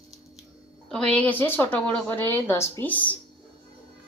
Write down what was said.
তো হয়ে গেছে ছোট বড় করে 10 পিস।